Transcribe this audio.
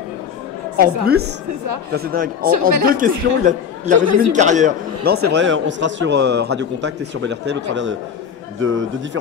En plus, C'est ça. Ça c'est dingue. En deux questions, il a résumé une carrière. Non, c'est vrai, on sera sur Radio Contact et sur Bel RTL au travers de différents.